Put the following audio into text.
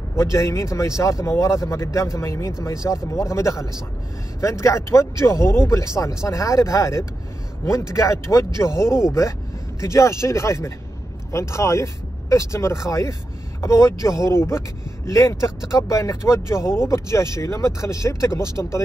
وجه يمين ثم يسار ثم ورا ثم قدام ثم يمين ثم يسار ثم ورا ثم دخل الحصان. فأنت قاعد توجه هروب الحصان، الحصان هارب هارب، وأنت قاعد توجه هروبه تجاه الشيء اللي خايف منه. فأنت خايف، استمر خايف، أبى أوجه هروبك لين تتقبل أنك توجه هروبك تجاه الشيء. لما تدخل الشيء بتقمص تنطلق.